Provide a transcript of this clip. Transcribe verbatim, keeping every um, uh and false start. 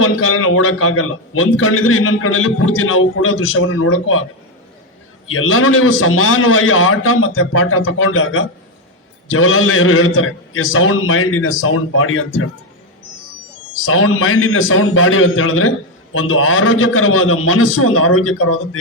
ಒಂದ್ ಕಾಲನ್ನ ಓಡಕ್ಕಾಗಲ್ಲ. ಒಂದ್ ಕಣ್ಣಿದ್ರೆ ಇನ್ನೊಂದ್ ಕಣ್ಣಲ್ಲಿ ಪೂರ್ತಿ ನಾವು ಕೂಡ ದೃಶ್ಯವನ್ನು ನೋಡಕ್ಕೂ ಆಗಲ್ಲ. ಎಲ್ಲಾನು ನೀವು ಸಮಾನವಾಗಿ ಆಟ ಮತ್ತೆ ಪಾಠ ತಗೊಂಡಾಗ, ಜವಾಹರ್ಲಾಲ್ ನೆಹರು ಹೇಳ್ತಾರೆ, "A sound mind in a sound body" ಅಂತ ಹೇಳ್ತಾರೆ. Sound mind in a sound body ಅಂತ ಹೇಳಿದ್ರೆ, ಒಂದು ಆರೋಗ್ಯಕರವಾದ ಮನಸ್ಸು, ಒಂದು ಆರೋಗ್ಯಕರವಾದ ದೇಹ.